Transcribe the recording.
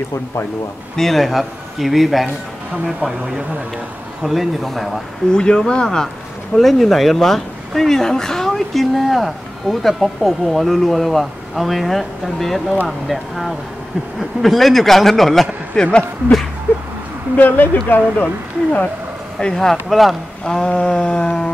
คนปล่อยรัว นี่เลยครับกีวีแบงค์ทำไมปล่อยรัวเยอะขนาดเนี้ยคนเล่นอยู่ตรงไหนวะอูเยอะมากอ่ะ คนเล่นอยู่ไหนกันวะ ไม่มีร้านข้าวให้กินเลยอ่ะอู้แต่ป๊อปโปโผล่มารัวๆเลยว่ะ เอาไงฮะจานเบสระหว่างแดกข้าว เป็นเล่นอยู่กลางถนนละเห็นปะ เดินเล่นอยู่กลางถนนไอ้หักฝรั่ง